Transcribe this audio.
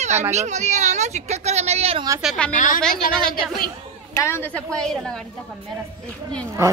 El mismo día de la noche, ¿qué cree que me dieron? Acetaminofén y no sé qué fui. ¿Sabe dónde se puede ir? A la Garita Palmeras. Es bien.